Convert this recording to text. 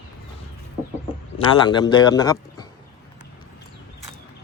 หน้าหลังเดิมๆนะครับ